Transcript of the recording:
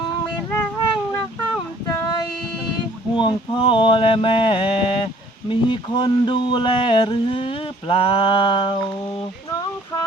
ไม่แล้งน้ำใจ ห่วงพ่อและแม่ มีคนดูแลหรือเปล่า น้องท